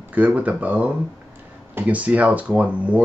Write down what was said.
Good with the bone. You can see how it's going more.